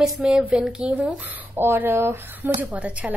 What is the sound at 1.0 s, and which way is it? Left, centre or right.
Speech, right.